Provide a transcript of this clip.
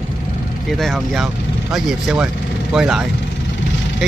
Chia tay Hòn Dầu, có dịp sẽ quay lại.